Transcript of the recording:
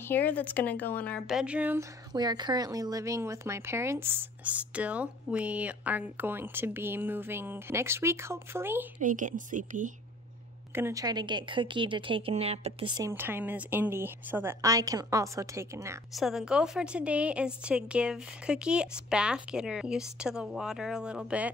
Here that's gonna go in our bedroom. We are currently living with my parents still. We are going to be moving next week, hopefully. Are you getting sleepy? I'm gonna try to get Cookie to take a nap at the same time as Indy so that I can also take a nap. So the goal for today is to give Cookie a bath, get her used to the water a little bit.